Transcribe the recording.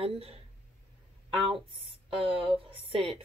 1 ounce of scent.